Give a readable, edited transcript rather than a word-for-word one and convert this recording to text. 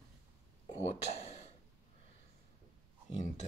Вот. Intel.